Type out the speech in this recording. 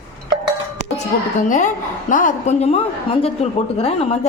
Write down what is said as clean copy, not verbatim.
வச்சு போட்டுக்கோங்க. நான் அது கொஞ்சமாக மஞ்சத்தூள் போட்டுக்கிறேன். நான் மஞ்சள்.